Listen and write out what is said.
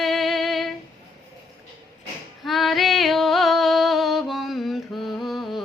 আরে ও বন্ধু।